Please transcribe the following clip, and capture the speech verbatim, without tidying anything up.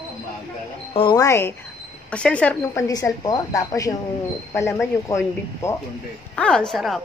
Umaga lang. Oo nga eh. Kasi ang sarap ng pandesal po. Tapos yung palaman, yung corned beef po. Corned beef. Ah, ang sarap.